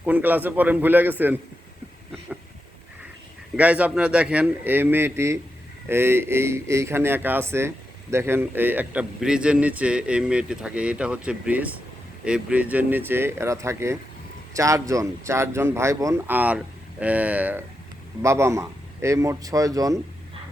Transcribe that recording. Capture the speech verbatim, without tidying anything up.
কোন ক্লাসে পড়েন ভুলে গেছেন? গাইজ, আপনারা দেখেন এই মেয়েটি এই এই এইখানে একা আছে। দেখেন, এই একটা ব্রিজের নিচে এই মেয়েটি থাকে। এটা হচ্ছে ব্রিজ, এই ব্রিজের নিচে এরা থাকে। চারজন চারজন ভাই বোন আর আহ, বাবা মা, এই মোট ছয়জন।